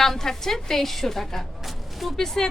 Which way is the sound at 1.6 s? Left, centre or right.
Centre.